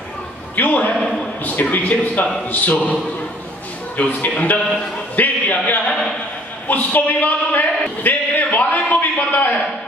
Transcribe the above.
क्यों है? उसके पीछे उसका ज़ोर जो उसके अंदर दे दिया गया है, उसको भी मालूम है, देखने वाले को भी पता है।